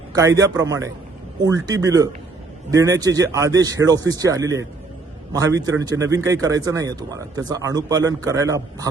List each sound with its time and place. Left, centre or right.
0.1 s speech: centre